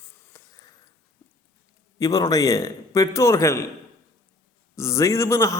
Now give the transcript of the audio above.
இவருடைய பெற்றோர்கள் ஸைத் பின்.